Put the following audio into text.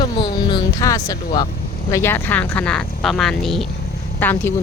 ชั่วโมงหนึ่งถ้าสะดวกระยะทางขนาดประมาณนี้ ตามที่